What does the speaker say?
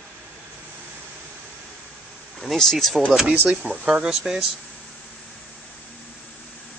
And these seats fold up easily for more cargo space.